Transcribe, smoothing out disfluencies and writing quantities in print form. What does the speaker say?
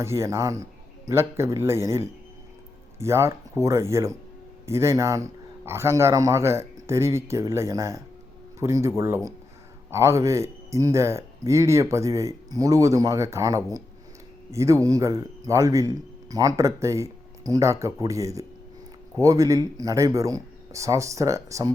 ஆகிய நான் விளக்கவில்லை எனில் யார் கூற இயலும்? இதை நான் அகங்காரமாக தெரிவிக்கவில்லை என புரிந்து கொள்ளவும். ஆகவே இந்த வீடியோ பதிவை முழுவதுமாக காணவும். இது உங்கள் வாழ்வில் மாற்றத்தை உண்டாக்கக்கூடியது. கோவிலில் நடைபெறும் சாஸ்திர.